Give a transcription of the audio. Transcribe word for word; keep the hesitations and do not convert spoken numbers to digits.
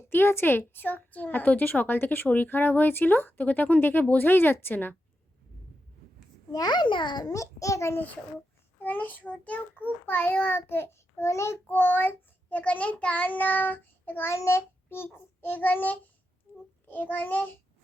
শক্তি আছে? শক্তি। আর তোর যে সকাল থেকে শরীর খারাপ হয়েছিল, তোকে তো এখন দেখে বোঝাই যাচ্ছে না। না না, আমি এখানে শোবো। এখানে শুতেও খুব ভালো লাগে। এখানে কল, এখানে টানা, এখানে পিঠ, এখানে এখানে।